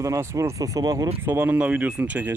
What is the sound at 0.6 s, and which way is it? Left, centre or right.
Speech, right.